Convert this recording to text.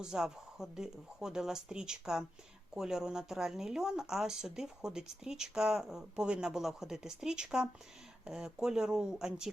Входила стрічка кольору натуральний льон, а сюди входить стрічка, повинна була входити стрічка кольору.